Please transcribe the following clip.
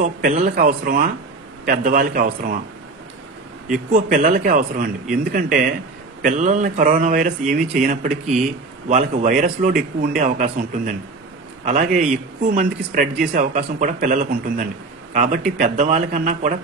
పిల్లలకి అవసరమా, పెద్దవాళ్ళకి అవసరమా? ఎక్కువ పిల్లలకే అవసరం అండి. ఎందుకంటే పిల్లల్ని కరోనా వైరస్ ఏమీ చేయనప్పటికీ వాళ్ళకి వైరస్ లోడ్ ఎక్కువ ఉండే అవకాశం ఉంటుందండి. అలాగే ఎక్కువ మందికి స్ప్రెడ్ చేసే అవకాశం కూడా పిల్లలకు ఉంటుందండి. కాబట్టి పెద్దవాళ్ళకన్నా కూడా.